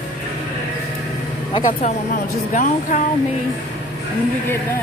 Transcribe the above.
Like I told my mama, just don't call me when you get done.